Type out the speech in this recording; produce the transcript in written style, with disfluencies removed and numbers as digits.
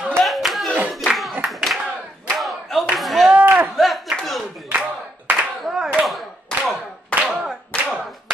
Left the building. Elvis has left the building. More. More. More. More.